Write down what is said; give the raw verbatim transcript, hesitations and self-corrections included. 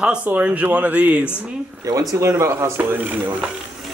Hustle earns you one of these. Yeah, once you learn about hustle, then you can go.